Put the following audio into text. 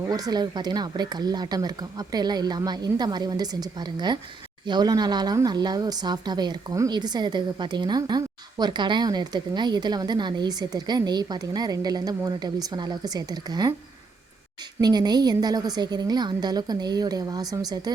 ஒரு சிலருக்கு பார்த்திங்கன்னா அப்படியே கல்லாட்டம் இருக்கும். அப்படியெல்லாம் இல்லாமல் இந்த மாதிரி வந்து செஞ்சு பாருங்கள். எவ்வளோ நாளாலும் நல்லாவே ஒரு சாஃப்டாகவே இருக்கும். இது செய்கிறதுக்கு பார்த்திங்கன்னா ஒரு கடாய் ஒன்று எடுத்துக்கோங்க. இதில் வந்து நான் நெய் சேர்த்துருக்கேன். நெய் பார்த்திங்கன்னா 2லேருந்து 3 டேபிள் ஸ்பூன் அளவுக்கு சேர்த்துருக்கேன். நீங்கள் நெய் எந்த அளவுக்கு சேர்க்குறீங்களோ அந்த அளவுக்கு நெய்யுடைய வாசம் சேர்த்து.